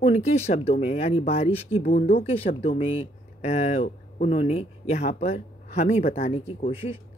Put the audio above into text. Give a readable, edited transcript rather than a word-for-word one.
उनके शब्दों में, यानी बारिश की बूंदों के शब्दों में उन्होंने यहाँ पर हमें बताने की कोशिश।